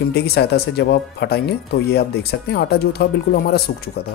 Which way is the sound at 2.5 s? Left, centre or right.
Left.